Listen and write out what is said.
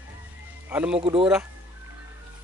Anu muku dora.